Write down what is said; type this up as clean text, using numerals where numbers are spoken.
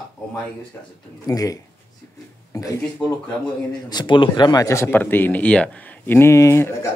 Omah iki wis gak sedeng. Nggih. Lah iki 10 gram kok ngene. 10 gram aja seperti ini. Iya. Ini. Lek gak.